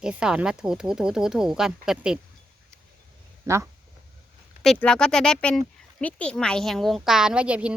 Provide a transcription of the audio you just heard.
เกสรมาถูถูถูถูถูก่อนเกิดติด เนาะ ติดเราก็จะได้เป็นมิติใหม่แห่งวงการว่ายายพิน